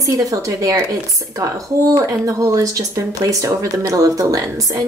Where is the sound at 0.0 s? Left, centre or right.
Right.